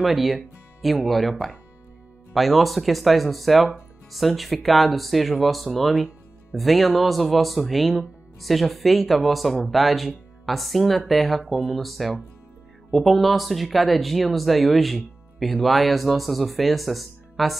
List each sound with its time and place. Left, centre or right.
0.0 s speech: centre
2.3 s speech: centre